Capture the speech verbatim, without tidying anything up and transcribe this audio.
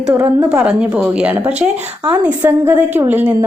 തുറന്നു പറഞ്ഞു പോവുകയാണ്. പക്ഷേ ആ നിസ്സംഗതയ്ക്കുള്ളിൽ നിന്ന്.